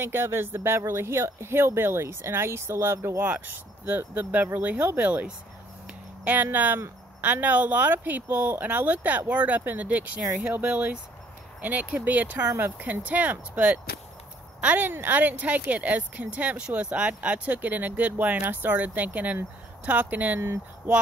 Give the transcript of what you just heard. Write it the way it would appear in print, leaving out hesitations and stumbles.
Think of as the Beverly Hillbillies, and I used to love to watch the Beverly Hillbillies. And I know a lot of people, and I looked that word up in the dictionary, hillbillies, and it could be a term of contempt, but I didn't take it as contemptuous. I took it in a good way, and I started thinking and talking and